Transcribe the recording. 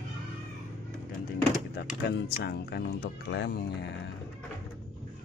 Dan tinggal kita kencangkan untuk klemnya.